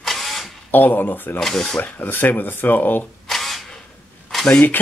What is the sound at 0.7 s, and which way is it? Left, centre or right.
Speech, left.